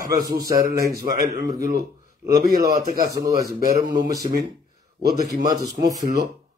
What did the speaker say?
Baan soo saaran lahayn Ismaaciil Cumar Geelle 22-kaa sannadood beeramno ma samayn. Waddankii maanta iskuma fillo.